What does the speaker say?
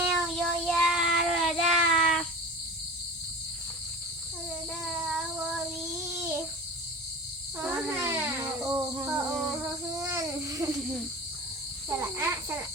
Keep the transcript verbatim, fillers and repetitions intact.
วยอยาระดา ระดาวอวี ฮอหา โอ ฮอโอฮอเฮือน สระอะสระ